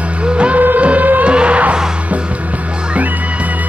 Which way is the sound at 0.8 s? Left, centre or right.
Right.